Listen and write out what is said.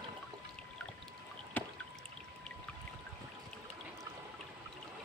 (no speech)